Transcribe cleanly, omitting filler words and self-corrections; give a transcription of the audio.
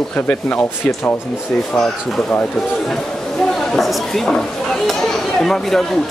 Krevetten auch 4000 CFA zubereitet. Das ist prima. Immer wieder gut.